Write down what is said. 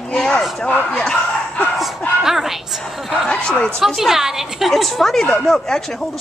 Yeah, don't, yeah. All right. Actually, it's Hope you got it. It's funny though. No, actually, hold a